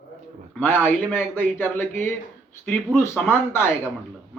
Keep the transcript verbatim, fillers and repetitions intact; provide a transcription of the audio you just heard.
माझ्या आईले मी एकदा विचारलं की स्त्री पुरुष समानता आहे का म्हटलं.